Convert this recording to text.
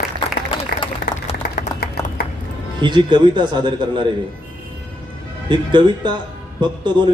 ही जी कविता सादर करणार आहे मी, ही कविता फक्त दोन.